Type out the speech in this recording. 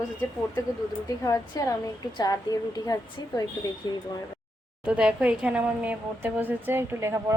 বসেছে পড়তে, দুধ রুটি খাওয়াচ্ছি আর আমি একটু চা দিয়ে রুটি খাচ্ছি। তো একটু দেখিয়ে দিই তোমার। তো দেখো এখানে আমার মেয়ে পড়তে বসেছে, একটু লেখাপড়া।